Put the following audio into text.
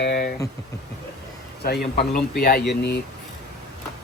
Sa yung panglumpia, unique.